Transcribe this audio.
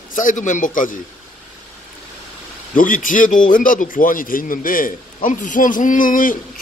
사이드 멤버까지. 여기 뒤에도 휀다도 교환이 돼 있는데 아무튼 수원 성능이.